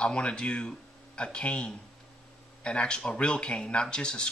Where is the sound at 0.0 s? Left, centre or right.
Centre.